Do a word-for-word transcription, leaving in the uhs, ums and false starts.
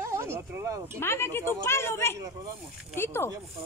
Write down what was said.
Del otro lado. Mami, aquí está un palo, ve. Tito.